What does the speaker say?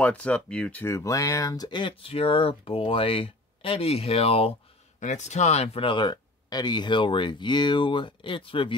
What's up, YouTube land? It's your boy, Eddie Hill, and it's time for another Eddie Hill review. It's review.